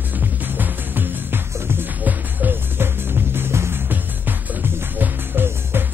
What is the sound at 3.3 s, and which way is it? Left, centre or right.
Music, right.